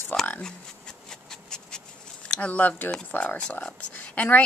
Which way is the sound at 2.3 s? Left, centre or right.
Left.